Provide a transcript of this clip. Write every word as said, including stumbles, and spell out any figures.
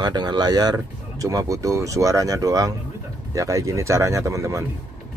Dengan layar, cuma butuh suaranya doang. Ya kayak gini caranya teman-teman.